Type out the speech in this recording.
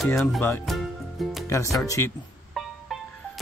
But gotta start cheap.